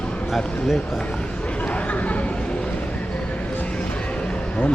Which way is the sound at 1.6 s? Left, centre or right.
Left.